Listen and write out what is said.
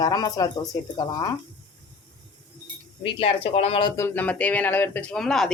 கரம் மசாலா தூள் சேர்த்துக்கலாம். வீட்டில் அரைச்ச குழம்பு மிளகாத்தூள் நம்ம தேவையான அளவு எடுத்து வச்சுருக்கோம்ல,